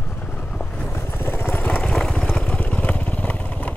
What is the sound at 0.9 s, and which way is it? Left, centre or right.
Vehicle, left.